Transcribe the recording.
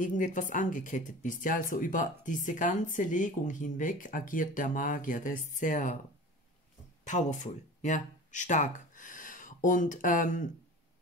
Irgendetwas angekettet bist. Ja, also über diese ganze Legung hinweg agiert der Magier. Der ist sehr powerful, ja, stark. Und